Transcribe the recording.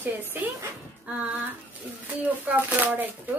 చేసి ఇది ఒక ప్రోడక్ట్.